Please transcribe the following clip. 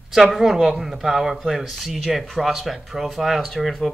What's up, everyone? Welcome to the Power Play with CJ Prospect Profiles. Today we're going to